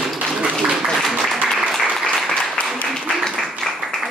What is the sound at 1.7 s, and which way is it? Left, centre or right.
Applause, centre.